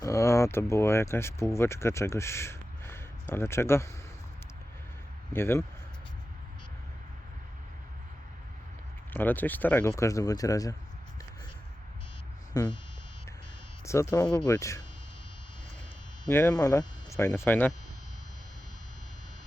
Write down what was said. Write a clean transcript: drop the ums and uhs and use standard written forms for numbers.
O, to była jakaś półweczka czegoś. Ale czego? Nie wiem. Ale coś starego w każdym bądź razie. Co to mogło być? Nie wiem, ale fajne, fajne.